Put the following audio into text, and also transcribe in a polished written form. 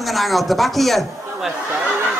Angel Tabak hier.